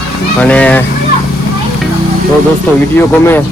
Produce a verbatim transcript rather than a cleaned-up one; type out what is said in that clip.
અને તો દોસ્તો, વિડીયો ગમે.